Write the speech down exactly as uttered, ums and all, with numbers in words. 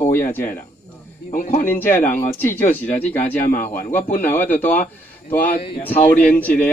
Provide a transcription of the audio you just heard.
讨厌这个人。讲看恁这个人吼，至少是来这共遮麻烦。我本来我就拄仔拄仔操练一个。